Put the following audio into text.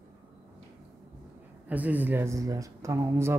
Əziz izləyicilər, kanalımıza